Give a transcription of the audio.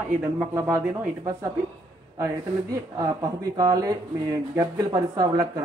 ඒ දැනුමක් ලබා දෙනවා. ඊට පස්සේ අපි එතනදී පහුගිය කාලේ මේ ගැබ්ගෙල පරීක්ෂාවට ලක් කරා.